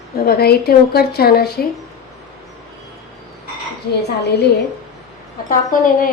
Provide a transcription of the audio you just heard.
बघा, इथे उकड छान अशी जे झालेली आहे. आता आपण आहे ना.